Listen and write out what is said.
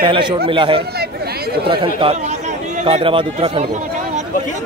पहला शॉट मिला है उत्तराखंड का, कादराबाद उत्तराखंड को।